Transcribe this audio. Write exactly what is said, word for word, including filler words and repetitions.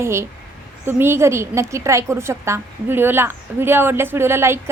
आहे. तुम्हीही घरी नक्की ट्राय करू शकता. व्हिडिओला व्हिडिओ आवडल्यास व्हिडिओला लाईक.